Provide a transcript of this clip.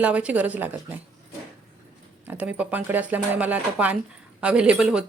लावायची गरज लागत नाही. आता मी पप्पांकडे असल्यामुळे मला आता पान अवेलेबल होत.